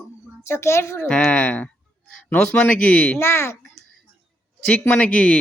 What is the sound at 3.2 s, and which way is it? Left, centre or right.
Speech, left.